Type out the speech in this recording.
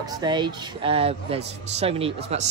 Stage, there's so many, there's about